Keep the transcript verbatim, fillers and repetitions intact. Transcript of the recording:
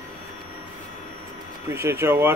Appreciate y'all watching.